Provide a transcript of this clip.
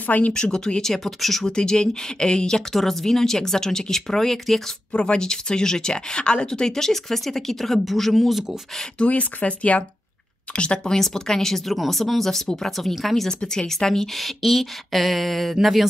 Fajnie przygotujecie pod przyszły tydzień, jak to rozwinąć, jak zacząć jakiś projekt, jak wprowadzić w coś życie. Ale tutaj też jest kwestia takiej trochę burzy mózgów. Tu jest kwestia, że tak powiem, spotkania się z drugą osobą, ze współpracownikami, ze specjalistami i nawiązania.